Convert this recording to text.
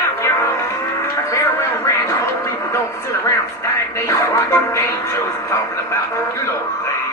At Farewell Ranch, old people don't sit around stagnating, watching game shows and talking about the good old days.